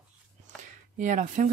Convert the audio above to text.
Et à la fin, vous